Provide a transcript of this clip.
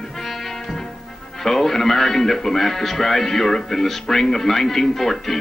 So an American diplomat describes Europe in the spring of 1914.